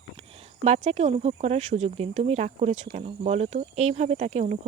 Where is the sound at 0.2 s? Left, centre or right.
Right.